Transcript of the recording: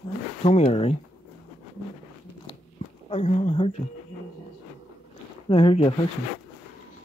Told me already. I heard you. I heard you. I've heard you.